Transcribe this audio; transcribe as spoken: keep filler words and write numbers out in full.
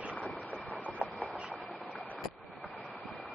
(no speech)